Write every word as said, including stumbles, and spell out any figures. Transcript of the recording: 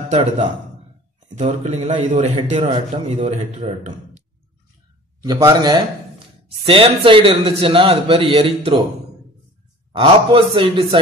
Method தான். இது இருக்கு இல்லைங்களா, இது ஒரு ஹெட்டரோ ஆட்டம், இது ஒரு ஹெட்டரோ ஆட்டம். இங்க பாருங்க, சேம் சைடு இருந்துச்சுன்னா அது பேர் erythro, opposite side.